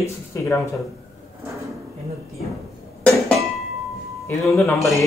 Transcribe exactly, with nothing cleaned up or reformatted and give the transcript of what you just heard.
Sixty grams இருக்குது. என்ன தீ? இது வந்து நம்பர்.